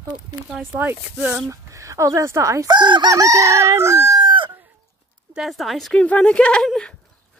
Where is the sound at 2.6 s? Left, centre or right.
Right.